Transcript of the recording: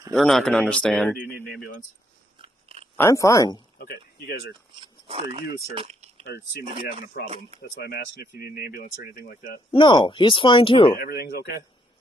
They're not going to understand. Do you need an ambulance? I'm fine. Okay, you guys are, or you, sir, seem to be having a problem. That's why I'm asking if you need an ambulance or anything like that. No, he's fine too. Okay, everything's okay?